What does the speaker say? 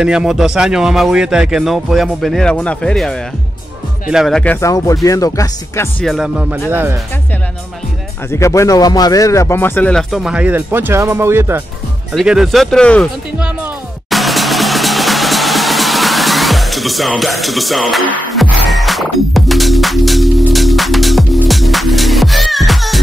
Teníamos 2 años, mamá Bullita, de que no podíamos venir a una feria, ¿verdad? Y la verdad que ya estamos volviendo casi, casi a la normalidad, ¿verdad? Casi a la normalidad. Así que bueno, vamos a ver, vamos a hacerle las tomas ahí del ponche, ¿verdad, mamá Bullita? Así que nosotros continuamos. Back to the sound, back to the sound.